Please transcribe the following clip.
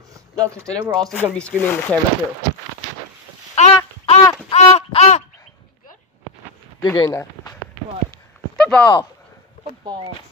No, because today we're also going to be screaming in the camera too. Ah! Ah! Ah! Ah! You good? You're getting that. What? Football! Football.